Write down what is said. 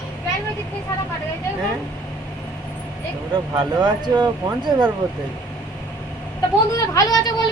হ্যাঁ, তোমরা ভালো আছো? 50 বার বলতে। তা বন্ধুরা ভালো আছে।